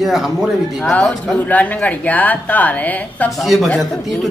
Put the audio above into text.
हमरे भी देखत आजकल। झूला, नगड़िया, तारे, सब ये बजत थी तो।